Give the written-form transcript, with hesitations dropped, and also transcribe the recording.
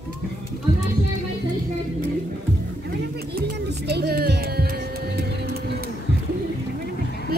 I'm not sure if I said it correctly. I remember eating on the stage there.